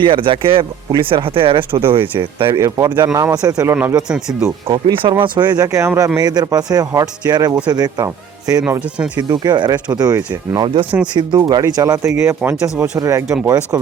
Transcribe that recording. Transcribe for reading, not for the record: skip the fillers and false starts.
Clear, যাকে পুলিশের হাতে অ্যারেস্ট হতে হয়েছে। তাই এরপর যার নাম আছে সে হলো নবজোত সিং সিদ্ধু। কপিল শর্মা শোয়ে যাকে আমরা মেয়েদের পাশে হট চেয়ারে বসে দেখতাম, সে নবজোত সিং সিদ্ধুকেও অ্যারেস্ট হতে হয়েছে। নবজোত সিং সিদ্ধু গাড়ি চালাতে গিয়ে 50 বছরের একজন বয়স্ক